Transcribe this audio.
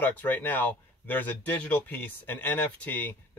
Right now, there's a digital piece, an NFT.